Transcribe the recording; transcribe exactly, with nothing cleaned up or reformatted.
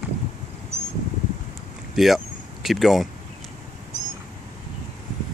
Yeah, keep going.